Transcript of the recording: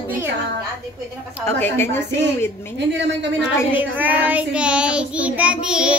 Okay, can you sing with me? Hindi naman kami Happy birthday, Tita D.